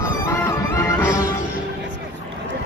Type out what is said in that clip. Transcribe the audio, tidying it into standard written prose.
(no speech)